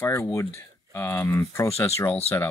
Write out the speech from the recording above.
Firewood processor all set up.